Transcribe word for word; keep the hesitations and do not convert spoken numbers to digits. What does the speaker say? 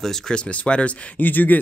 Those Christmas sweaters. You do get